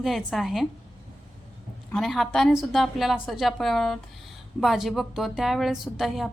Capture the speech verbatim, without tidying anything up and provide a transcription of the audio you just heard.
घ्यायचं आहे. आणि हाताने सुद्धा आपल्याला असं ज्या प्रमाणात भाजी बघतो त्यावेळेससुद्धा ही.